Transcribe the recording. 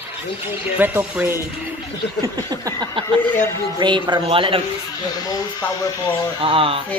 Don't forget Pray to pray. Pray every day. Pray para mawala ng the most powerful. Oo.